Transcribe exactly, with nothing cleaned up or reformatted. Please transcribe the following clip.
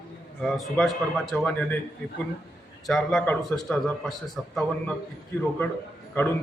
अ, सुभाष परमा चव्हाण याने एकूण चार लाख अडुसष्ट हजार पाचशे सत्तावन्न इतकी रोकड काढून.